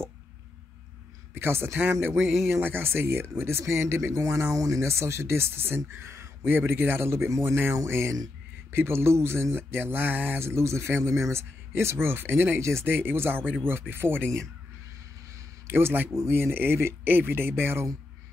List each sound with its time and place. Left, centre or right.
1.3 s speech: right
15.6 s speech: right